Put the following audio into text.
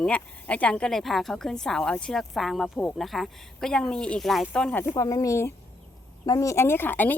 เนี่ยอาจารย์ก็เลยพาเขาขึ้นเสาเอาเชือกฟางมาผูกนะคะ ก็ยังมีอีกหลายต้นค่ะ ทุกคนไม่มี มันมีอันนี้ค่ะ อันนี้